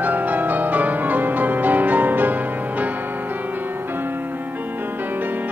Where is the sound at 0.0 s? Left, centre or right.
Right.